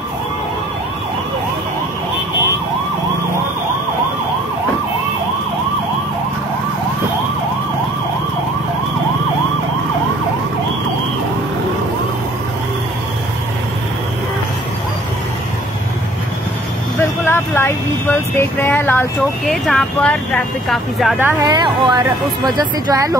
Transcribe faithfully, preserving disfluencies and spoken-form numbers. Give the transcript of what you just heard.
बिल्कुल आप live visuals देख रहे हैं लाल चौक के, जहां पर ट्रैफिक काफी ज्यादा है और उस वजह से जो है।